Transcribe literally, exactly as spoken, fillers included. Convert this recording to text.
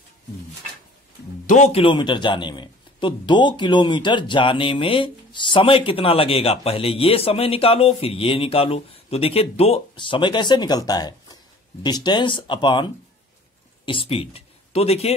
दो किलोमीटर जाने में। तो दो किलोमीटर जाने में समय कितना लगेगा, पहले ये समय निकालो फिर ये निकालो। तो देखिए दो समय कैसे निकलता है, distance upon speed. तो देखिए।